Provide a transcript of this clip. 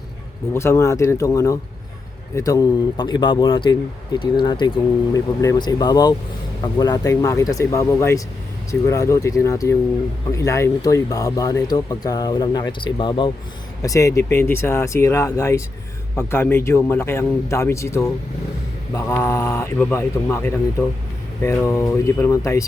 Bubuksan muna natin itong ano, itong pang-ibabaw natin. Titingnan natin kung may problema sa ibabaw. Pag wala tayong makita sa ibabaw guys, sigurado titingnan natin yung pang-ilalim nito, ibaba na ito pagka walang nakita sa ibabaw. Kasi depende sa sira guys. Pagka medyo malaki ang damage ito, baka ibaba itong makinang ito. Pero hindi pa naman tayo.